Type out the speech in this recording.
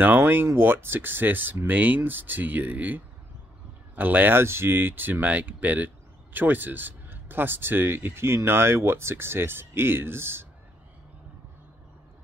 Knowing what success means to you allows you to make better choices. Plus two, if you know what success is,